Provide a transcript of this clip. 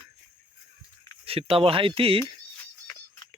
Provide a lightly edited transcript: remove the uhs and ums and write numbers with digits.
सीताबळ आहे ती.